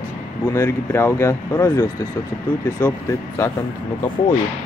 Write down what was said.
Būna irgi priaugę erozijos, tiesiog tu tiesiog, taip sakant, nukapoji.